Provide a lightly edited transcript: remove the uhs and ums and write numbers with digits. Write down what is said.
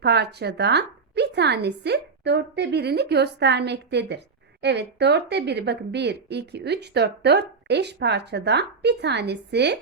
Parçadan bir tanesi dörtte birini göstermektedir. Evet, dörtte biri, bakın 1, 2, 3, 4, 4 eş parçadan bir tanesi.